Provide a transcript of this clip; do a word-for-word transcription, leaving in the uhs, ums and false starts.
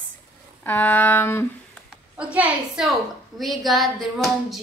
Um, okay, so we got the wrong.